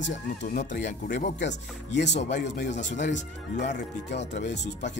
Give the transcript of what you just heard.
No traían cubrebocas, y eso varios medios nacionales lo han replicado a través de sus páginas.